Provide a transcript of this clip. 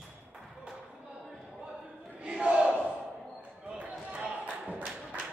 Eagles!